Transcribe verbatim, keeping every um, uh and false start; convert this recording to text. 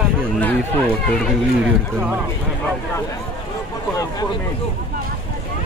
ഈ ഫോട്ടോ എടുക്കാൻ, വീഡിയോ എടുക്കാൻ.